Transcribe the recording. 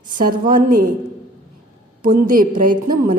సర్వాన్ని పొందే ప్రయత్నం మనం.